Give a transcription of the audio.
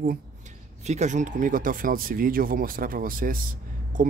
Fica junto comigo até o final desse vídeo, eu vou mostrar para vocês como